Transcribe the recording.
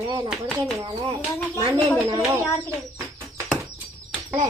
నా కొడుకేం తినాలి, మందేం తినాలి? ఎవరికి లేదు.